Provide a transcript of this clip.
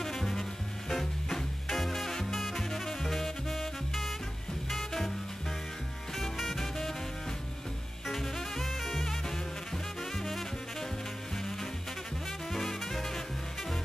(no speech)